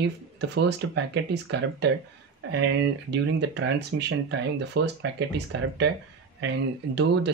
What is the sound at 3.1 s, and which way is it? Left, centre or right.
Speech, right.